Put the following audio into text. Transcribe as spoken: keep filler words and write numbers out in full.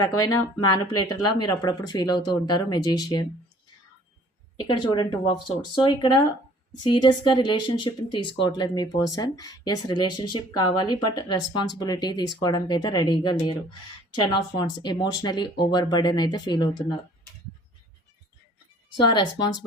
రకమైన మ్యానిపులేటర్లా మీరు అప్పుడప్పుడు ఫీల్ అవుతూ ఉంటారు. మెజీషియన్. ఇక్కడ చూడండి, two of swords. So ఇక్కడ సీరియస్గా రిలేషన్షిప్ని తీసుకోవట్లేదు మీ person. Yes, relationship కావాలి, బట్ రెస్పాన్సిబిలిటీ తీసుకోవడానికి అయితే రెడీగా లేరు. Ten of Wands, emotionally over burden అయితే ఫీల్ అవుతున్నారు. సో ఆ రెస్పాన్సిబిలిటీ.